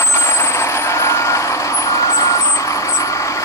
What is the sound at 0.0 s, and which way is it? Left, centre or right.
Vehicle, left.